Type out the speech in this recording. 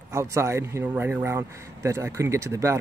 outside, riding around, that I couldn't get to the battery.